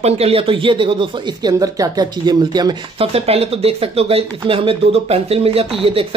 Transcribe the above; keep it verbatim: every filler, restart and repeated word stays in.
Open कर लिया तो ये देखो दोस्तों इसके अंदर क्या क्या चीजें मिलती है हमें। सबसे पहले तो देख सकते हो गाइस इसमें हमें दो दो पेंसिल मिल जाती है, ये देख सकते।